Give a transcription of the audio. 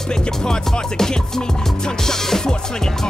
Beg your parts, arts against me. Tongue chop the sword slinging.